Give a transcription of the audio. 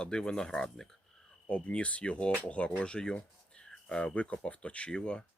Садив виноградник, обніс його огорожею, викопав точила.